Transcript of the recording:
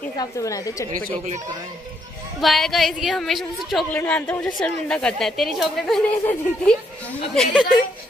के हिसाब से बनाए थे चटपटे। चॉकलेट कहाँ है? भाई गाइस ये हमेशा मुझसे चॉकलेट मांगता है, मुझे शर्मिंदा करता है। तेरी चॉकलेट मैंने ऐसे दी थी।